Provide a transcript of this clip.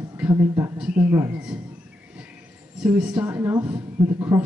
coming back to the right. So we're starting off with a cross.